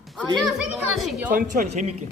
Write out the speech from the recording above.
제가 3개 하나씩이요? 천천히 재밌게.